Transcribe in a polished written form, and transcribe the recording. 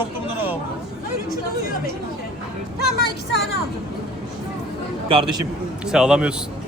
Bundan alalım. Hayır, üçü de uyuyor benimki. Tamam, ben iki tane aldım. Kardeşim, sen alamıyorsun.